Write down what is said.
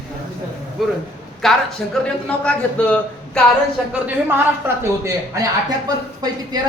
बरोबर. कारण शंकरदेवांचं नाव का घेतलं? कारण शंकरदेव हे महाराष्ट्रातले होते आणि 78 पैकी 13.